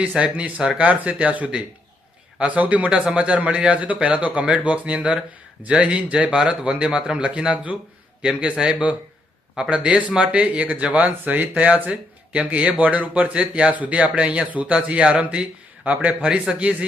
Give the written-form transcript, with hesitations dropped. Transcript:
સાહેબની સરકાર છે ત્યાં સુધી. આ સૌથી મોટા સમાચાર મળી રહ્યા છે. તો પહેલાં તો કમેન્ટ બોક્સની અંદર જય હિન્દ, જય ભારત, વંદે માતરમ લખી નાખજો, કેમ કે સાહેબ, આપણા દેશ માટે એક જવાન શહીદ થયા છે. કેમ કે એ બોર્ડર ઉપર છે ત્યાં સુધી આપણે અહીંયા સૂતા છીએ, આરામથી આપણે ફરી શકીએ છીએ.